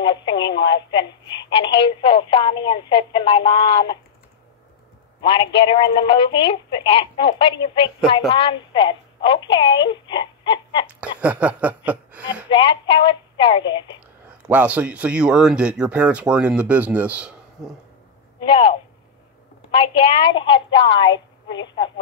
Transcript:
A singing lesson. And Hazel saw me and said to my mom, "Want to get her in the movies?" And what do you think my mom said? Okay. And that's how it started. Wow, so you earned it. Your parents weren't in the business. No. My dad had died recently.